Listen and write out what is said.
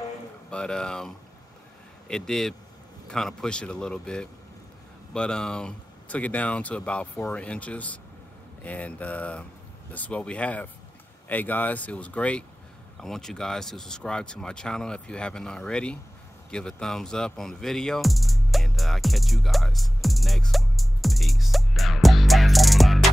But it did kind of push it a little bit. But took it down to about 4 inches, and this is what we have. Hey guys, it was great. I want you guys to subscribe to my channel if you haven't already. Give a thumbs up on the video, and I catch you guys in the next one. Peace.